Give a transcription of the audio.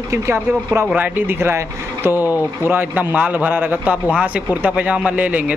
क्योंकि आपके पास पूरा वैरायटी दिख रहा है, तो पूरा इतना माल भरा रहेगा, तो आप वहाँ से कुर्ता पजामा ले लेंगे।